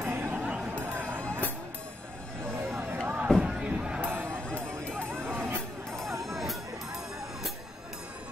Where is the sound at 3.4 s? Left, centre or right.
Centre.